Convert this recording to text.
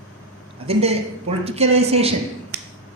അതിന്റെ പൊളിറ്റിക്കലൈസേഷൻ.